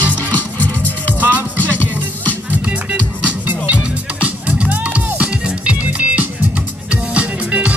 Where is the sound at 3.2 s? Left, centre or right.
Right.